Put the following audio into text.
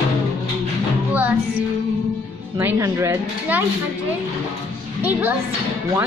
Plus 900. 900 equals